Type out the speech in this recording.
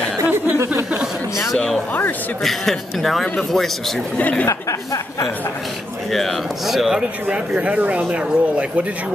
Now you are Superman. Now I'm the voice of Superman. Yeah. So how did you wrap your head around that role? Like, what did you